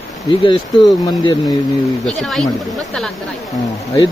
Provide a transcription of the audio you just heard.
ಈಗ ಎಷ್ಟು ಮಂದಿಯನ್ನು ನೀವು ಈಗ ಶಿಫ್ಟ್ ಈಗ ನಾವು ಐದು ಮಾಡಿದ್ದೀರಿ? ಕುಟುಂಬ ಸ್ಥಳಾಂತರ ಆಯ್ತು. ಐದು.